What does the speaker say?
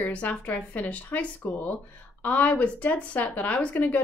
After I finished high school, I was dead set that I was going to go